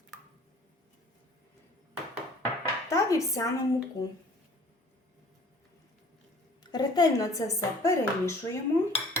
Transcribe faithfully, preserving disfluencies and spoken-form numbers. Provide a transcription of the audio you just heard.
Та вівсяну муку. Ретельно це все перемішуємо.